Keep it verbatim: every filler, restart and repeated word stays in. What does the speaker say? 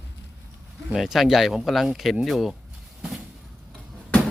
เนี่ยช่างใหญ่ผมกำลังเข็นอยู่